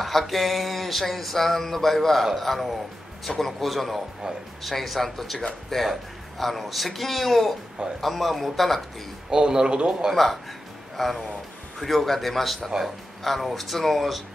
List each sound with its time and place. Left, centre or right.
0.0 s speech: centre
9.3 s a man's voice: centre
11.0 s speech: centre